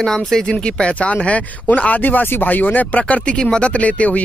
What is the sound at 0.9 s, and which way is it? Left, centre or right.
Speech, left.